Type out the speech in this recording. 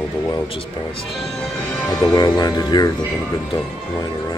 The whale just passed. Had the whale landed here, there would have been line around.